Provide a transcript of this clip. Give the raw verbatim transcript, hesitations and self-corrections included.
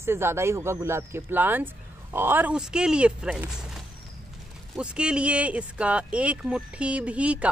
से ज़्यादा ही होगा गुलाब के प्लांट्स। और उसके लिए फ्रेंड्स, उसके लिए इसका एक मुट्ठी भी।